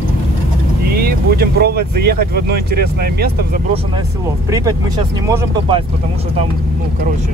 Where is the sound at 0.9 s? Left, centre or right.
Right.